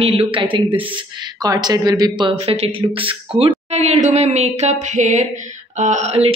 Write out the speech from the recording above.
Look, I think this co-ord set will be perfect. It looks good. I'll do my makeup, hair.